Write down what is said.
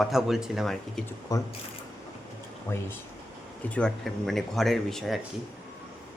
কথা বলছিলাম আর কি কিছুক্ষণ, ওই কিছু একটা মানে ঘরের বিষয় আর কি।